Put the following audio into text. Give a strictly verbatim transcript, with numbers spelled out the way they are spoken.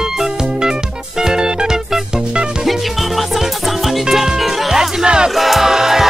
Ikimamba sana, somebody tell me. Lazima.